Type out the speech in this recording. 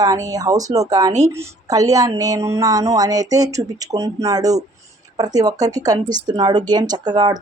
కానీ హౌస్లో కానీ కళ్యాణ్ నేనున్నాను అని అయితే చూపించుకుంటున్నాడు. ప్రతి ఒక్కరికి కనిపిస్తున్నాడు. గేమ్ చక్కగా.